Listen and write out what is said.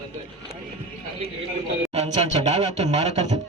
पंचांच्या डाव्या हातून मारा करतात.